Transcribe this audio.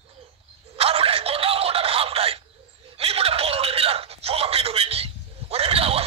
Half Die, koridaa wo koridaa be Half Die. Niŋ i bota pooroo to, i bi taa former PWD. Waraŋ i bi taa